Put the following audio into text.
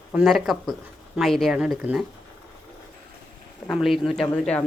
1.5 cup മൈദയാണ് എടുക്കുന്നത്. നമ്മൾ 250 gram.